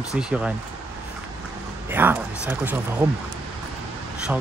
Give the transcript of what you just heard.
Nicht hier rein. Ja, und ich zeige euch auch warum. Schaut.